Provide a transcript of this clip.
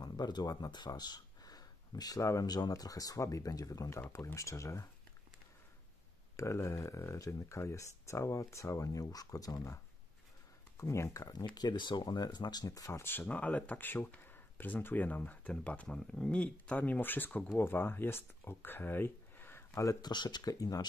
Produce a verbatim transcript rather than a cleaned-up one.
Bardzo ładna twarz. Myślałem, że ona trochę słabiej będzie wyglądała, powiem szczerze. Pelerynka jest cała, cała nieuszkodzona. Miękka. Niekiedy są one znacznie twardsze, no ale tak się prezentuje nam ten Batman. Mi ta mimo wszystko głowa jest ok, ale troszeczkę inaczej.